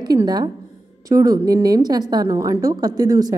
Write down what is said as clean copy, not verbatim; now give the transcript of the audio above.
కింద చూడు నిన్నేం చేస్తానో అంటూ కత్తి దూశాడు.